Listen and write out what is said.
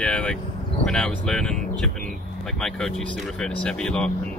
Yeah, like when I was learning chipping, like my coach used to refer to Seve a lot, and